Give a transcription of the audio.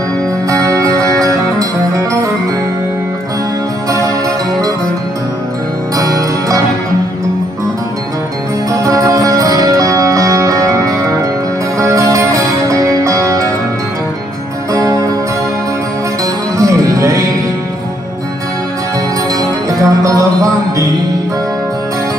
Hey lady, you got the love I need.